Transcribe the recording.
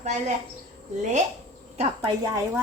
ไปเลย เละกลับไปยายว่า